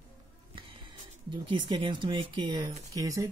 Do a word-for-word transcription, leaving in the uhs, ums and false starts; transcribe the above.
जो कि इसके अगेंस्ट में एक केस है।